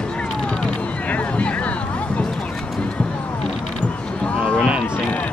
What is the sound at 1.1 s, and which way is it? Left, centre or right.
Hubbub, left.